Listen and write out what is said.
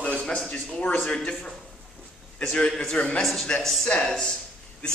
Those messages, or is there a different one? Is there a message that says this